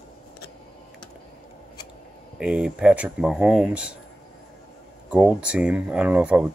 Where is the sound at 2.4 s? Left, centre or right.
Centre.